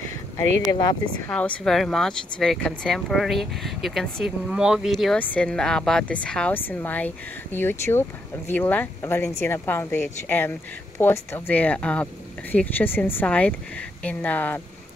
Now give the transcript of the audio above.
I really love this house very much. It's very contemporary. You can see more videos about this house in my YouTube, Villa Valentina Palm Beach, and post of the pictures inside in.